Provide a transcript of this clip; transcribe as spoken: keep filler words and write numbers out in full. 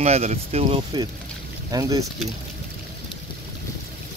Matter, it still will fit. And this key.